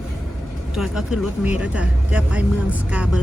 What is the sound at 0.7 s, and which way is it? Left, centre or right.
Speech, centre.